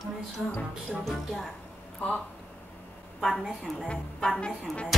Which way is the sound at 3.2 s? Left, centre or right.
Centre.